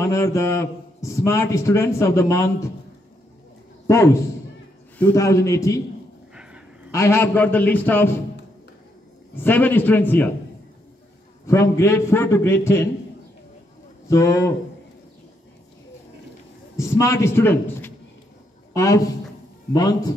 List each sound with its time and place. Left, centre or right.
0.0 s a man's voice: centre
3.8 s a man's voice: centre
6.3 s a sound: centre
6.9 s a man's voice: centre
9.4 s a man's voice: centre
11.4 s a man's voice: centre
14.0 s a man's voice: centre
16.7 s a man's voice: centre